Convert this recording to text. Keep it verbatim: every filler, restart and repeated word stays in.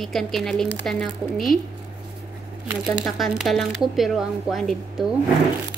Ikan kay nalimtan nako ni. Nagkanta-kanta lang ko pero ang kuan didto.